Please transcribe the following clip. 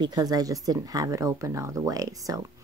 because I just didn't have it open all the way. So